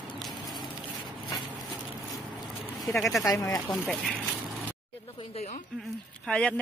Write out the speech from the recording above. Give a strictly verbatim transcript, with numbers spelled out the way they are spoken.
Kita-kita tayo mamaya konti. Hayag na ko, Inday, oh. Mm-mm. Hayag na.